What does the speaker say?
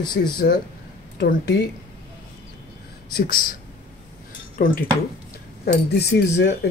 This is 26, 22, and this is